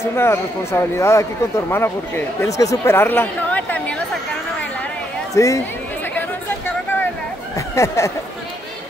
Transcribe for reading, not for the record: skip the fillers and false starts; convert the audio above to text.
Es una responsabilidad aquí con tu hermana porque tienes que superarla. No, también la sacaron a bailar a ella. Sí. Me sacaron a bailar.